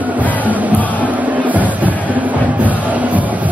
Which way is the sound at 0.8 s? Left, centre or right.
Left.